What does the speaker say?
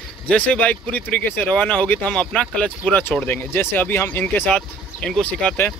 जैसे बाइक पूरी तरीके से रवाना होगी तो हम अपना क्लच पूरा छोड़ देंगे। जैसे अभी हम इनके साथ इनको सिखाते हैं।